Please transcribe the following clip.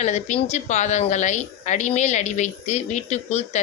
தனது பிஞ்சுப் பாதங்களை அடிமேல் அடிவைத்து வீட்டுக்குள்.